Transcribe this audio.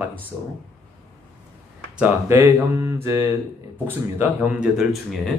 있어. 자, 내 형제 복수입니다. 형제들 중에.